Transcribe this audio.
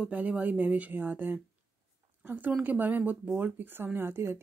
वो पहले वाली महविश हयात हैं। अक्सर उनके बारे में बहुत बोल्ड पिक्स सामने आती रहती।